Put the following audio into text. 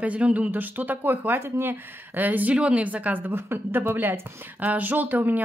Опять зеленый, думаю, да что такое, хватит мне зеленый в заказ добавлять. Желтый у меня.